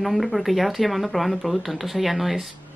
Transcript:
Nombre porque ya lo estoy llamando probando producto, entonces ya no es.